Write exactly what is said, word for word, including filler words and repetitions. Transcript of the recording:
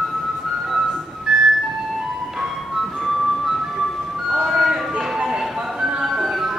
Arra jött éppen egy katona a.